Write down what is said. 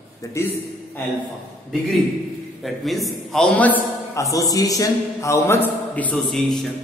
That is alpha degree. That means how much association, how much dissociation.